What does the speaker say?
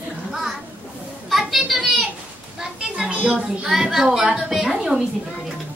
バッテン飛び。バッテン飛び。りょうせい君、今日は何を見せてくれるの？